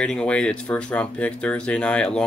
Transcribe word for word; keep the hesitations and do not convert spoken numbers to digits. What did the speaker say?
Trading away its first round pick Thursday night along.